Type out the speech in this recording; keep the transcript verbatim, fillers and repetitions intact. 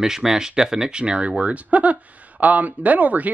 Mishmash Definictionary words. um, then over here,